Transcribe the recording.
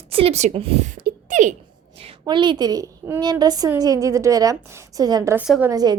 ലിപ്സ്റ്റിക്കും ഇത്തിരി, ഓൺലി ഇത്തിരി. ഞാൻ ഡ്രസ്സ് ഒന്ന് ചേഞ്ച് ചെയ്തിട്ട് വരാം. സോ ഞാൻ ഡ്രസ്സൊക്കെ ഒന്ന് ചേഞ്ച്.